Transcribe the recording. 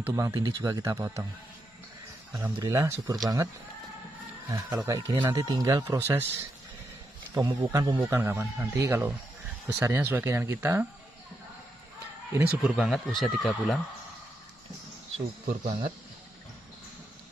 Tumpang tindih juga kita potong. Alhamdulillah subur banget. Nah, kalau kayak gini nanti tinggal proses pemupukan kawan. Nanti kalau besarnya sesuai keinginan kita. Ini subur banget, usia 3 bulan. Subur banget.